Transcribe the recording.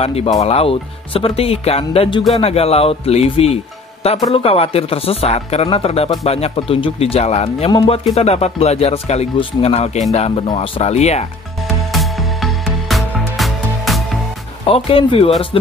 Di bawah laut, seperti ikan dan juga naga laut Levi. Tak perlu khawatir tersesat karena terdapat banyak petunjuk di jalan yang membuat kita dapat belajar sekaligus mengenal keindahan benua Australia. Oke viewers,